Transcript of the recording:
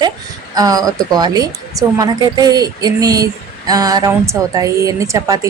ఒత్తుకోవాలి. సో మనకైతే ఎన్ని రౌండ్స్ అవుతాయి, ఎన్ని చపాతీలు.